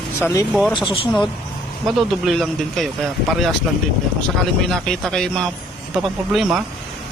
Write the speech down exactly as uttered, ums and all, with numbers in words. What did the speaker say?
Sa labor, sa susunod, madodoble lang din kayo. Kaya parehas lang din. Kaya kung sakaling may nakita kayo mga iba pang problema,